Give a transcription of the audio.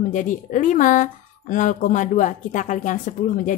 menjadi 5, 0,2 kita kalikan 10 menjadi